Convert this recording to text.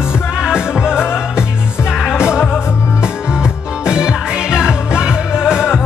Describe your love is the sky above. Now ain't that a lot of love?